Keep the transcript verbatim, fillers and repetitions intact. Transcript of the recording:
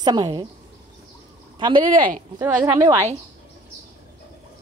เสมอ ทำไปเรื่อยๆจนกว่าจะทำไม่ไหว